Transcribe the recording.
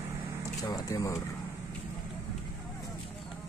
Jawa Timur.